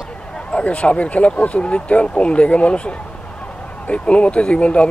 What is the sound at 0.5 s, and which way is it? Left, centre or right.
Speech, left.